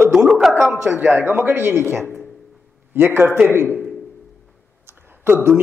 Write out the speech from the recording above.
तो दोनों का काम चल जाएगा, मगर ये नहीं कहते, ये करते भी नहीं। तो दुनिया।